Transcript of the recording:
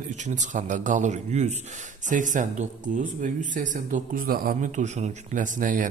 2-ni çıxanda qalır 189 və 189 da amin turşunun kütləsinə, yəni.